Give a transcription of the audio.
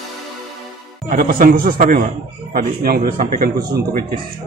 Ada pesan khusus tapi Mbak, tadi yang udah disampaikan khusus untuk Ricis.